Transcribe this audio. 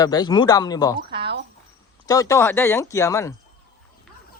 บใดหมูดำนี่บ่ หมูขาว เจ้าได้หยังเกียมัน